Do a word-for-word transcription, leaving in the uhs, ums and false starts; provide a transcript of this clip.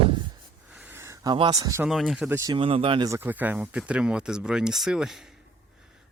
А вас, шановні глядачі, ми надалі закликаємо підтримувати Збройні Сили.